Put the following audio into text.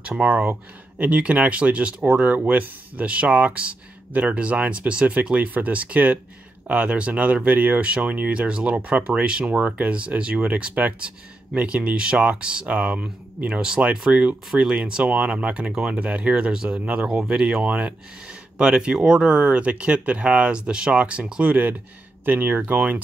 Tomorrow. And you can actually just order it with the shocks that are designed specifically for this kit. There's another video showing you there's a little preparation work as you would expect making these shocks, you know, slide freely and so on. I'm not going to go into that here. There's another whole video on it. But if you order the kit that has the shocks included, then you're going